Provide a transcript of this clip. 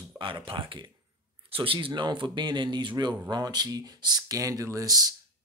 Out of pocket. So she's known for being in these real raunchy, scandalous,